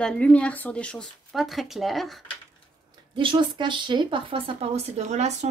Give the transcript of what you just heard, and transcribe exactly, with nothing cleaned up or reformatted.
La lumière sur des choses pas très claires, des choses cachées. Parfois, ça parle aussi de relations.